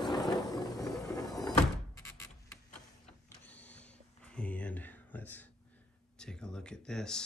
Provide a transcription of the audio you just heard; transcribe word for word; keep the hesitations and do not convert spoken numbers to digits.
And let's take a look at this.